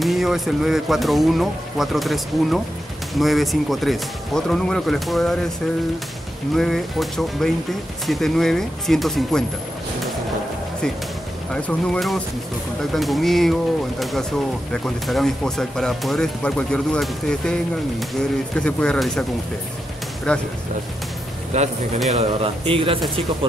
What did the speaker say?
Mío es el 941-431-953. Otro número que les puedo dar es el 9820-79-150. Sí, a esos números, si se contactan conmigo o en tal caso le contestará mi esposa para poder explicar cualquier duda que ustedes tengan y ver qué se puede realizar con ustedes. Gracias. Gracias. Gracias, ingeniero, de verdad. Y gracias, chicos, por